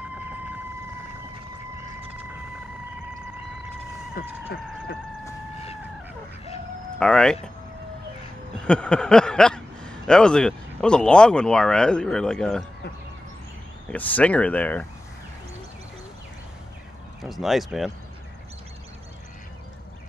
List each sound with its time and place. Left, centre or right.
7.0 s speech: centre
8.5 s speech: centre
13.8 s speech: centre
17.2 s speech: centre